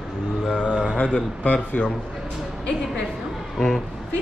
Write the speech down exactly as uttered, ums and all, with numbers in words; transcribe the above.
هذا ال perfume. Eau de parfum. في.